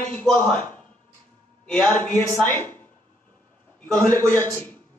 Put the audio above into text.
Equal হয়, এ আর B এর sign equal হলে কই যাচ্ছি?